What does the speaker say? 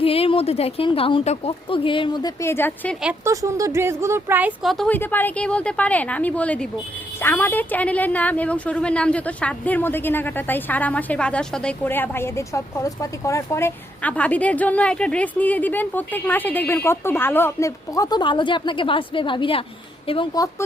ঘেরের মধ্যে দেখেন গাউনটা কত ঘেরের মধ্যে পেয়ে যাচ্ছেন। এত সুন্দর ড্রেসগুলোর প্রাইস কত হইতে পারে কে বলতে পারেন? আমি বলে দিব। আমাদের চ্যানেলের নাম এবং শোরুমের নাম যত সাধ্যের মধ্যে কেনাকাটা, তাই সারা মাসের বাজার সদাই করে ভাইয়াদের সব খরচপাতি করার পরে ভাবিদের জন্য একটা ড্রেস নিয়ে দিবেন। প্রত্যেক মাসে দেখবেন কত ভালো আপনি, কত ভালো যে আপনাকে বাসবে ভাবিরা, এবং কত।